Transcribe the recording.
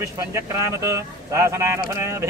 విశ్వంచక్రామతు శాసనానసనాభి.